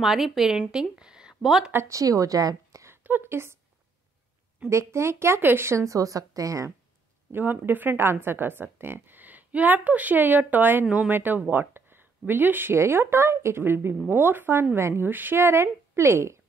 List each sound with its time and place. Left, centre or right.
0.0 s speech: centre
0.9 s a sound: centre
1.4 s speech: centre
1.9 s a woman's voice: right
2.9 s a sound: right
4.6 s a woman's voice: right
7.6 s a woman's voice: right
15.0 s speech: right